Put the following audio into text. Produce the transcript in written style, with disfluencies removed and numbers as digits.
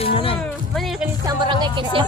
Manila kami sa barangay kay.